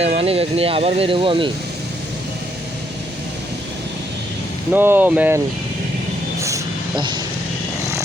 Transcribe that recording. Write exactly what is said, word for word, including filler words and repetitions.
Money bag নিয়ে আবার বেরোবো আমি? No man.